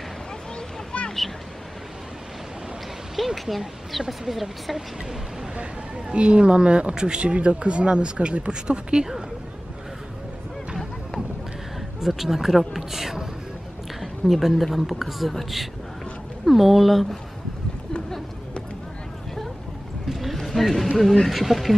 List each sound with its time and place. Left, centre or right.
0.9 s a sound: left
3.3 s speech: centre
6.1 s speech: right
12.0 s speech: centre
20.1 s a sound: centre
21.0 s speech: centre